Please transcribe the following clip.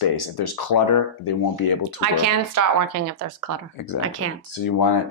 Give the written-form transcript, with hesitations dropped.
If there's clutter, they won't be able to work. I can't start working if there's clutter. Exactly. I can't. So you want